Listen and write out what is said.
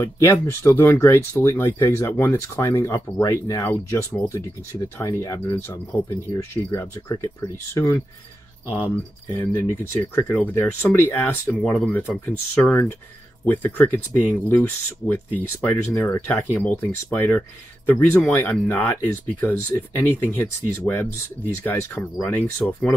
But yeah, they're still doing great, still eating like pigs. That one that's climbing up right now just molted. You can see the tiny abdomen, so I'm hoping he or she grabs a cricket pretty soon. And then you can see a cricket over there. Somebody asked in one of them if I'm concerned with the crickets being loose with the spiders in there or attacking a molting spider. The reason why I'm not is because if anything hits these webs, these guys come running. So if one of